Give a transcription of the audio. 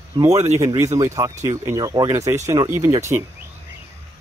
More than you can reasonably talk to in your organization or even your team.